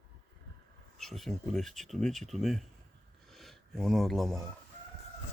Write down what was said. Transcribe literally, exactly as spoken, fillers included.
Щось він кудись чи туди, чи туди. І воно одламало.